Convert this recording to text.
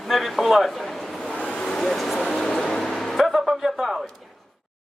Не відбулася. Це запам'ятали.